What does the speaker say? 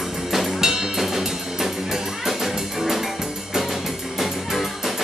(no speech)